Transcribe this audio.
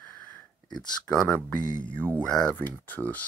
It's gonna be you having to